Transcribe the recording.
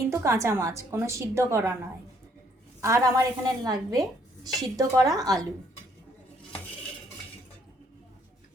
কিন্তু কাঁচা মাছ, কোনো সিদ্ধ করা নয়। আর আমার এখানে লাগবে সিদ্ধ করা আলু।